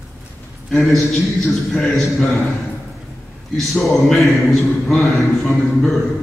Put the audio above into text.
And as Jesus passed by, he saw a man which was blind from his birth.